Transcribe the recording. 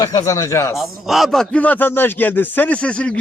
Kazanacağız. Aa bak bir vatandaş geldi. Senin sesini.